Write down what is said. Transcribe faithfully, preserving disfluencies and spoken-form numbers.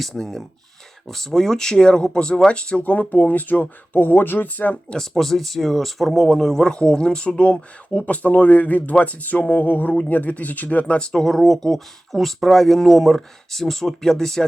В свою чергу, позивач цілком і повністю погоджується з позицією, сформованою Верховним судом у постанові від двадцять сьомого грудня дві тисячі дев'ятнадцятого року у справі номер сімсот п'ятдесят.